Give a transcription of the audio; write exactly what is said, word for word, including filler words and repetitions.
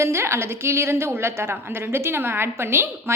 அல்லது கீழிருந்து உள்ள தரம், அந்த ரெண்டுத்தையும் நம்ம ஆட் பண்ணி.